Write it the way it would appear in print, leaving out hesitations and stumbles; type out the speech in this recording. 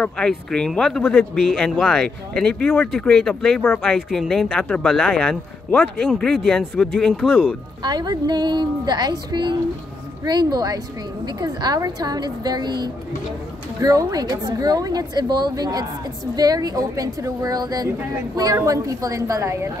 Of ice cream, what would it be and why? And if you were to create a flavor of ice cream named after Balayan, what ingredients would you include? I would name the ice cream Rainbow Ice Cream because our town is very growing. It's growing, it's evolving, it's very open to the world, and we are one people in Balayan.